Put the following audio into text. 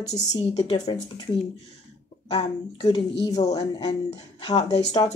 To see the difference between good and evil, and how they started.